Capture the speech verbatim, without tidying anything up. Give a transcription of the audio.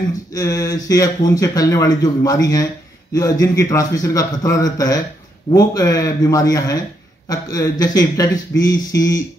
से या खून से फैलने वाली जो बीमारी हैं, जिनकी ट्रांसमिशन का खतरा रहता है, वो बीमारियां हैं, जैसे hepatitis B, C.